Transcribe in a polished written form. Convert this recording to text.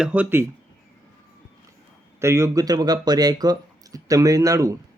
होते? तर योग्य उत्तर बघा पर्याय क, तमिळनाडू.